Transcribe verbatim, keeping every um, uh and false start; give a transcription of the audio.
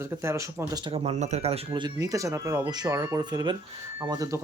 তেরোশো পঞ্চাশ টাকা মান্নাতের কালেকশনগুলো যদি নিতে চান, আপনারা অবশ্যই অর্ডার করে ফেলবেন আমাদের দোকান।